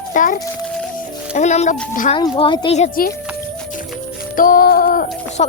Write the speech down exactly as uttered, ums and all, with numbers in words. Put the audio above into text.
তার এখন আমরা ধান বহাতেই যাচ্ছি। তো সব।